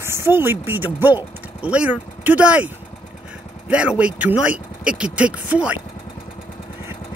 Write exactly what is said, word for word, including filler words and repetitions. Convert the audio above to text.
Fully be developed later today. That way tonight it can take flight.